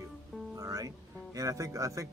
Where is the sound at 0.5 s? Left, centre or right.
Right.